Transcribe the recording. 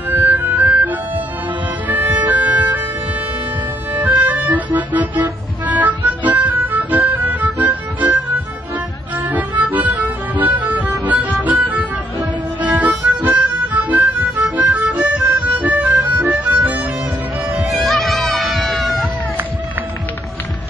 (no speech)